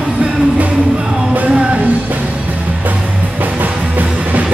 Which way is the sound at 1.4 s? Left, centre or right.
Right.